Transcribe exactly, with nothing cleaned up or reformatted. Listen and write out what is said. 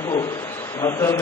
ಮತ್ತೊಮ್ಮೆ.